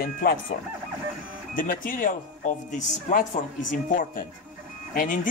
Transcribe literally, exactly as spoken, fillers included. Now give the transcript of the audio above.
Platform. The material of this platform is important, and in this